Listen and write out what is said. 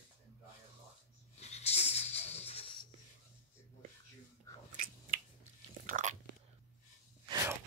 And Diane Marcus. It was June.